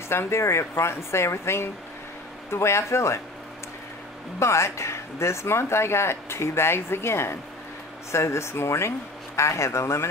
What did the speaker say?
I'm very upfront and say everything the way I feel it. But this month I got 2 bags again. So this morning I have eliminated.